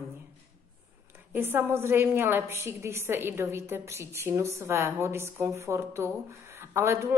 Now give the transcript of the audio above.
Je samozřejmě lepší, když se i dovíte příčinu svého diskomfortu, ale